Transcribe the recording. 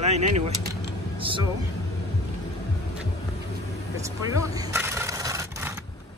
Line anyway. So let's put it on.